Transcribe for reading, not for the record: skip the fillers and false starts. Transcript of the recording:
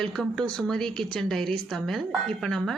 Welcome to Sumathi kitchen diaries Tamil. இப்போ நம்ம